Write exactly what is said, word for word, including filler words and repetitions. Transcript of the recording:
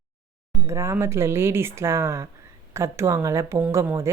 கிராமத்தில் லேடிஸ்லாம் கத்துவாங்கள்ல பொங்கும் போது.